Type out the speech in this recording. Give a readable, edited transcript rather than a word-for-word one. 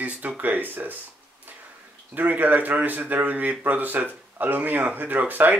These two cases. During electrolysis there will be produced aluminum hydroxide.